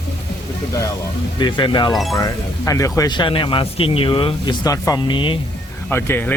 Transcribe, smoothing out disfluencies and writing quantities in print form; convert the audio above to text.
Different dialogue. Different dialogue, right? And the question I'm asking you is not from me. Okay.